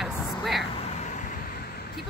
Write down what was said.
Square. People